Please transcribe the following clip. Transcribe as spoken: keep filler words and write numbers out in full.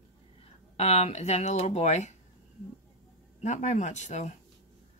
Um, than the little boy. Not by much, though.